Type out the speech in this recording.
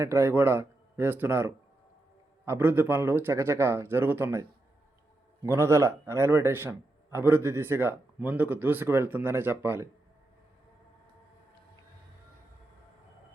రాయి కూడా వేస్తున్నారు. అభివృద్ధి పనులు చకచక జరుగుతున్నాయి. గుణదల రైల్వే స్టేషన్ అభివృద్ధి దిశగా ముందుకు దూసుకు వెళ్తుందనే చెప్పాలి.